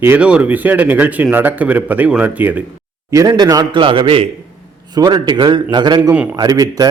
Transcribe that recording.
ஏதோ ஒரு விசேட நிகழ்ச்சி நடக்கவிருப்பதை உணர்த்தியது. 2 நாட்களாகவே சுவரொட்டிகள் நகரெங்கும் அறிவித்த.